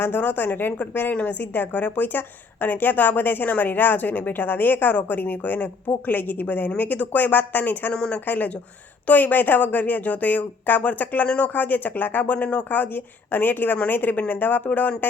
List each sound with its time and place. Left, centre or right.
0.0 s a woman's voice: left
7.9 s speech: centre
8.2 s a woman's voice: left